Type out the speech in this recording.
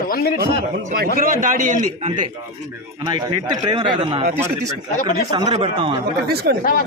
ఉగ్రవాద దాడి ఏంది అంతే అన్న. ఇటు నెట్ ప్రేమ రాదన్న, అక్కడ తీసి అందరూ పెడతాం. తీసుకోండి.